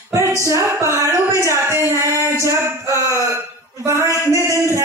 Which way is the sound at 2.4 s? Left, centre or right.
Right.